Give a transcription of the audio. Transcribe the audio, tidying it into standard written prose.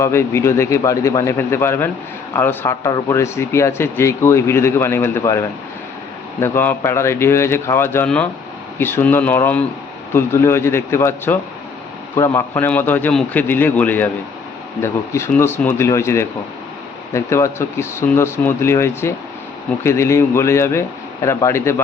Video দেখে বাড়িতে বানিয়ে ফেলতে পারবেন। আরও 60টার উপর রেসিপি আছে, যে কেউ এই ভিডিও দেখে বানিয়ে ফেলতে পারবেন। দেখো আমার প্যাড়া রেডি হয়ে গেছে খাওয়ার জন্য। কি সুন্দর নরম তুলতুলে হয়েছে দেখতে পাচ্ছ, পুরো মাখনের মতো হয়েছে, মুখে দিলে গলে যাবে। দেখো কি সুন্দর স্মুথলি হয়েছে, দেখো দেখতে পাচ্ছ কি সুন্দর স্মুথলি হয়েছে, মুখে দিলেই গলে যাবে। এটা বাড়িতে।